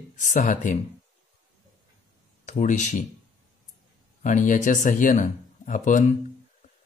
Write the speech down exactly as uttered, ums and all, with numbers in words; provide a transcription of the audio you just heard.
सहा थेंब थोडीशी, आणि याच्या सहाय्यानं आपण.